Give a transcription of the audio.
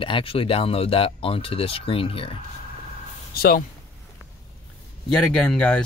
Actually download that onto the screen here. So, yet again, guys,